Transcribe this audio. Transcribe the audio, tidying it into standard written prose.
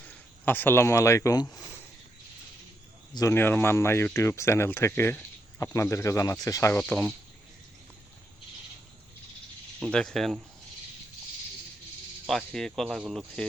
আসসালামু আলাইকুম, junior Manna YouTube channel থেকে আপনাদেরকে জানাচ্ছি স্বাগতম। দেখেন পাখি কলাগুলো খেয়ে।